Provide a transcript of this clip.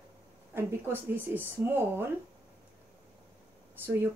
And because this is small, so you